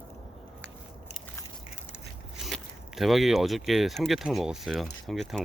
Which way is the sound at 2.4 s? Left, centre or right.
Centre.